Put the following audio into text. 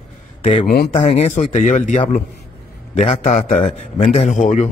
Te montas en eso y te lleva el diablo. Deja hasta vendes el joyo.